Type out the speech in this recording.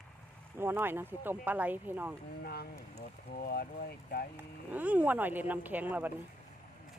งัวน้อยนะสิต้มปลาไหลพี่น้อง นั่งรถทัวร์ด้วยใจ งัวน้อยเล่นน้ำแข็งแล้วบัดนี้